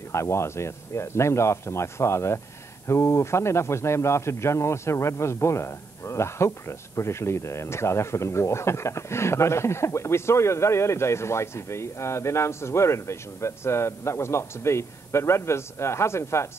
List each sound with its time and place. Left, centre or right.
0.1 s speech: left